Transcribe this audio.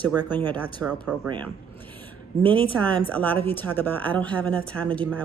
To work on your doctoral program. Many times, a lot of you talk about, I don't have enough time to do my